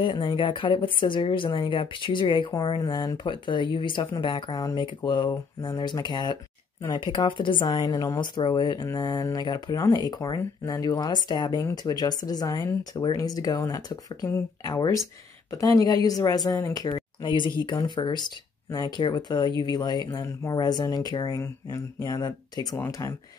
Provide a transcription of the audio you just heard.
And then you gotta cut it with scissors, and then you gotta choose your acorn, and then put the UV stuff in the background, make it glow, and then there's my cat. And then I pick off the design and almost throw it, and then I gotta put it on the acorn, and then do a lot of stabbing to adjust the design to where it needs to go, and that took freaking hours. But then you gotta use the resin and cure it. And I use a heat gun first, and then I cure it with the UV light, and then more resin and curing, and yeah, that takes a long time.